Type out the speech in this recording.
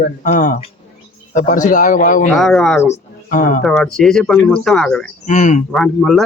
పరిస్థితి బాగా ఆగం ఆగం. అంత వాడు చేసే పని మొత్తం ఆగమే. వానికి మళ్ళా.